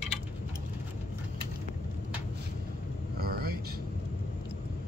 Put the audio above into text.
All right.